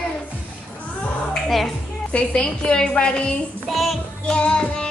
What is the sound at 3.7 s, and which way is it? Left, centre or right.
Music, centre.